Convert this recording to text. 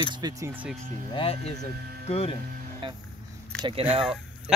61560. That is a good one. Check it out.